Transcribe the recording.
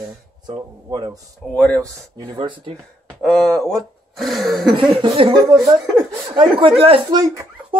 So, what else? What else? University? What? What was that? I quit last week.